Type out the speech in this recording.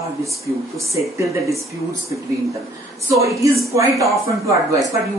Dispute, to settle the disputes between them. So it is quite often to advise, but you